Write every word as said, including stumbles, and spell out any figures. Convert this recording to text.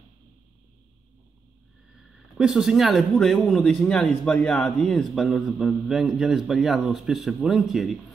Questo segnale pure è uno dei segnali sbagliati, viene sbagliato spesso e volentieri.